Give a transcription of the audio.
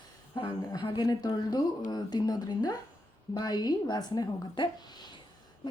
ಹಾಗೆಯೇ ತೊಳೆದು ತಿನ್ನೋದ್ರಿಂದ ಬಾಯಿ ವಾಸನೆ ಹೋಗುತ್ತೆ.